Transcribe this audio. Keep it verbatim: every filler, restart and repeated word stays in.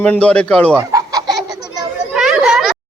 कमेंटद्वारे कळवा.